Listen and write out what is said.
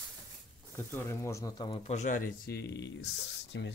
Который можно там и пожарить, и с этими.